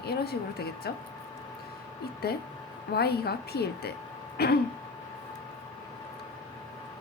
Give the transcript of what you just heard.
이런 식으로 되겠죠? 이때 y가 p일 때.